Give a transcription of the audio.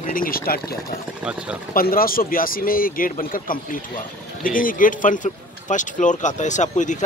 Building start किया था। अच्छा। 1582 में ये गेट बनकर कंप्लीट हुआ, लेकिन ये gate first floor का था, ऐसा आपको दिख रहा।